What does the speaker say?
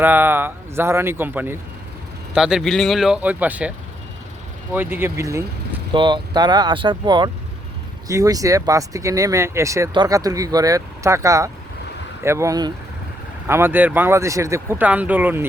তারা জাহরানি কোম্পানির, তাদের বিল্ডিং হলো ওই পাশে, ওই দিকে বিল্ডিং। তো তারা আসার পর কি হয়েছে, বাস থেকে নেমে এসে তর্কাতর্কি করে টাকা এবং আমাদের বাংলাদেশের যে কোটা আন্দোলন নিয়ে।